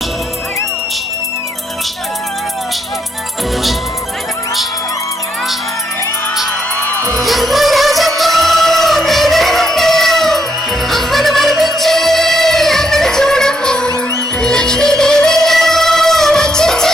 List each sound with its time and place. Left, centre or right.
6.7 s music: left
7.2 s music: centre